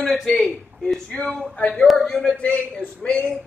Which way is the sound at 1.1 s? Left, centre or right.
Left.